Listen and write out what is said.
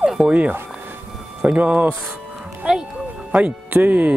お、いいやん。さあ行きます。はい。はい、チー。